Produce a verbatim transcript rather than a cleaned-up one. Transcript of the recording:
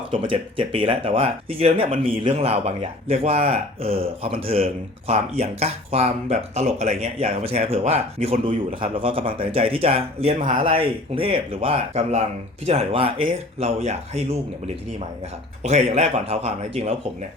จบมาเจ็ด เจ็ดปีแล้วแต่ว่าจริงๆแล้วเนี่ยมันมีเรื่องราวบางอย่าง เรียกว่าเออความบันเทิง ความเอียงกะความแบบตลกอะไรเงี้ยอยากเอามาแชร์เผื่อว่ามีคนดูอยู่นะครับแล้วก็กำลังตัดสินใจที่จะเรียนมหาลัยกรุงเทพหรือว่ากำลังพิจารณาว่าเอ๊ะเราอยากให้ลูกเนี่ยมาเรียนที่นี่ไหมนะครับโอเคอย่างแรกก่อนเท้าความนะจริงๆแล้วผมเนี่ย